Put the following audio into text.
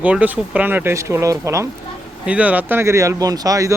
Gold சூப்பரான taste உள்ள ஒரு பழம். இது ரத்தனகிரி அல்போன்சா. இது.